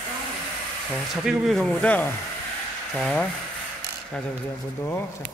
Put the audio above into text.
자, 삐그삐그 전부 다. 자, 보세요. 한 번 더. 자.